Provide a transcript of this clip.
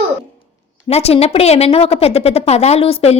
నా చిన్నప్పుడు ఏమైనా ఒక పెద్ద పెద్ద పదాలు స్పెల్లింగ్.